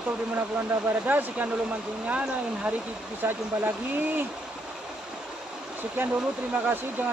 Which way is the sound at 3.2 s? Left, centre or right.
Right.